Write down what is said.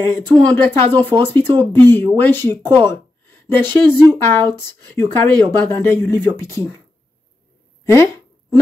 200,000 for hospital bill when she call. They chase you out, you carry your bag and then you leave your pikin. Eh?